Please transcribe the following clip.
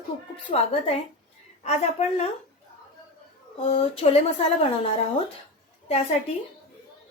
खूप खूप स्वागत आहे. आज आपण ना छोले मसाला बनवणार आहोत. त्यासाठी